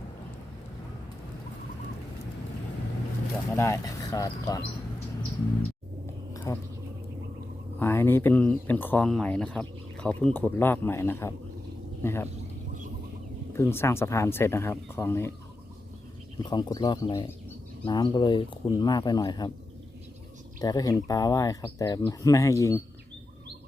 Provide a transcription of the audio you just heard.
จับไม่ได้ขาดก่อน ครับ หมายนี้เป็นคลองใหม่นะครับ เขาเพิ่งขุดลอกใหม่นะครับ นี่ครับ เพิ่งสร้างสะพานเสร็จนะครับคลองนี้ เป็นคลองขุดลอกใหม่ น้ำก็เลยขุ่นมากไปหน่อยครับ แต่ก็เห็นปลาว่ายครับ แต่ไม่ให้ยิง